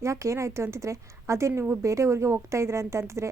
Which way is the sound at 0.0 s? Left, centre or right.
Right.